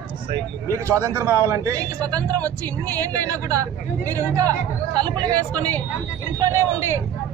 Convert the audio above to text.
మీకు స్వాతంత్రం రావాలంటే మీకు స్వతంత్రం వచ్చి ఇన్ని ఏళ్ళైనా కూడా మీరు ఇంకా తలుపులు వేసుకుని ఇంట్లోనే ఉండి.